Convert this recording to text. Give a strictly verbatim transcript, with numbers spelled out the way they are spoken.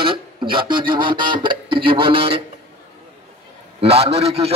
জাতীয় জীবনে, ব্যক্তি জীবনে, নাগরিক হিসেবে।